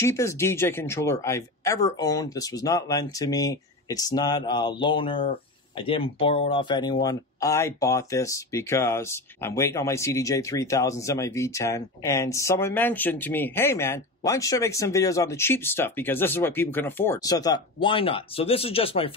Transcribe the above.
Cheapest DJ controller I've ever owned. This was not lent to me. It's not a loaner. I didn't borrow it off anyone. I bought this because I'm waiting on my CDJ 3000s and my V10. And someone mentioned to me, hey man, why don't you make some videos on the cheap stuff? Because this is what people can afford. So I thought, why not? So this is just my